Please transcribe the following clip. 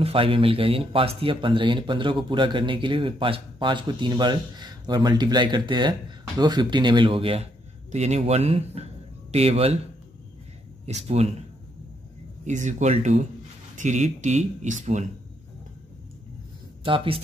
5 ml का, यानी 5 या 15, यानी 15 को पूरा करने के लिए 5 को 3 बार अगर मल्टीप्लाई करते हैं तो वो 15 ml हो गया। तो यानी 1 table spoon is equal to 3 teaspoon। तो आप इस